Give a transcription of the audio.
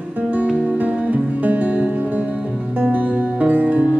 (no speech)